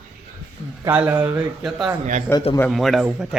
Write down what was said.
કાલે હવે કહેતા ને આ ગૌતમભાઈ મોડા ઊભા થયા.